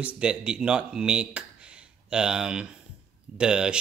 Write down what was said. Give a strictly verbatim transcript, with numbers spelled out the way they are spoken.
That did not make um, the.